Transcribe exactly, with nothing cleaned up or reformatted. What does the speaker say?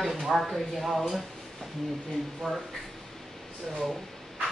The marker, y'all, and it didn't work. So.